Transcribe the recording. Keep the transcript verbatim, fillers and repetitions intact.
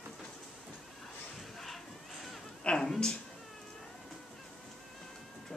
And